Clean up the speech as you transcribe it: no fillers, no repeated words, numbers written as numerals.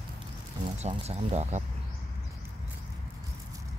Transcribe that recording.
มาสองสามดอกครับ